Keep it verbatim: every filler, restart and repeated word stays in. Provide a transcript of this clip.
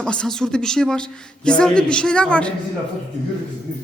Asansörde bir şey var. Gizem'de bir şeyler var. Annem bizi lafa tutuyor. Yürü kızım yürü.